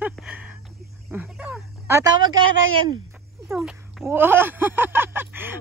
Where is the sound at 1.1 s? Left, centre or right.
Centre.